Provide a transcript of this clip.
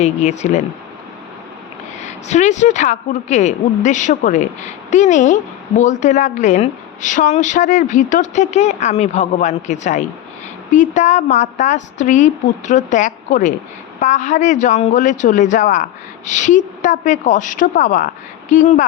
গিয়েছিলেন। শ্রী শ্রী ঠাকুরকে উদ্দেশ্য করে তিনি বলতে লাগলেন, সংসারের ভিতর থেকে আমি ভগবানকে চাই। পিতা মাতা স্ত্রী পুত্র ত্যাগ করে পাহাড়ে জঙ্গলে চলে যাওয়া, শীত তাপে কষ্ট পাওয়া কিংবা